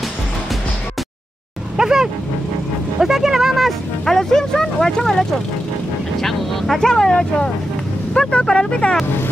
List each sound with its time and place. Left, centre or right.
1.8 s dog: centre
3.0 s a sound: centre
4.0 s speech: centre
6.2 s speech: centre